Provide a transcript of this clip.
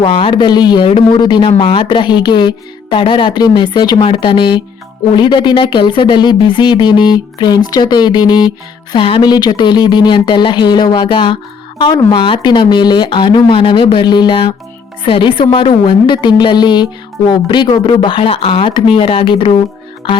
ವಾರದಲ್ಲಿ 2-3 ದಿನ ಮಾತ್ರ ಹೀಗೆ ತಡರಾತ್ರಿ ಮೆಸೇಜ್ ಮಾಡ್ತಾನೆ. ಉಳಿದ ದಿನ ಕೆಲಸದಲ್ಲಿ ಬ್ಯುಸಿ ಇದ್ದೀನಿ, ಫ್ರೆಂಡ್ಸ್ ಜೊತೆ ಇದ್ದೀನಿ, ಫ್ಯಾಮಿಲಿ ಜೊತೆಯಲ್ಲಿ ಇದ್ದೀನಿ ಅಂತೆಲ್ಲ ಹೇಳೋವಾಗ ಅವನ ಮಾತಿನ ಮೇಲೆ ಅನುಮಾನವೇ ಬರಲಿಲ್ಲ. ಸರಿಸುಮಾರು ಒಂದು ತಿಂಗಳಲ್ಲಿ ಒಬ್ರಿಗೊಬ್ರು ಬಹಳ ಆತ್ಮೀಯರಾಗಿದ್ರು.